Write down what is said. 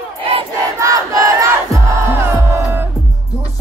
Et je débarque de la zone.